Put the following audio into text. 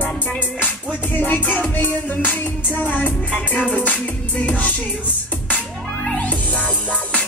What can you give me in the meantime? In between these sheets.